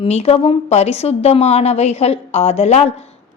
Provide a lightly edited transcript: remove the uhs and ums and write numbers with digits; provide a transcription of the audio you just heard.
மிகவும் பரிசுத்தமானவைகள் ஆதலால்.